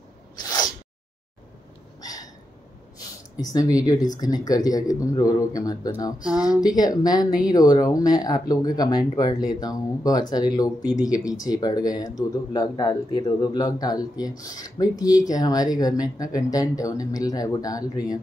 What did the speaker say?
इसने video disconnect कर दिया कि तुम रो रो के मत बनाओ। हाँ। ठीक है, मैं नहीं रो रहा हूँ, मैं आप लोगों के कमेंट पढ़ लेता हूँ। बहुत सारे लोग दीदी के पीछे ही पड़ गए हैं, दो दो ब्लॉग डालती है, दो दो ब्लॉग डालती है। भाई ठीक है, हमारे घर में इतना कंटेंट है, उन्हें मिल रहा है, वो डाल रही हैं।